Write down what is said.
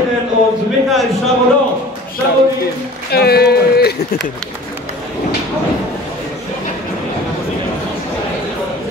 Und Michael Charbonneau. Charbonneau. Hey.